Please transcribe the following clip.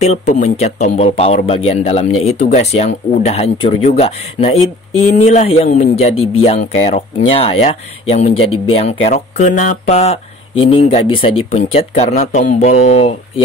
Pemencet tombol power bagian dalamnya itu guys yang udah hancur juga. Nah, inilah yang menjadi biang keroknya ya, yang menjadi biang kerok kenapa ini nggak bisa dipencet, karena tombol